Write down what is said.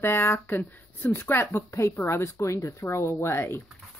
Back and some scrapbook paper I was going to throw away.